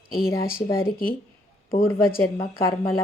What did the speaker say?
ఈ రాశి వారికి పూర్వజన్మ కర్మల.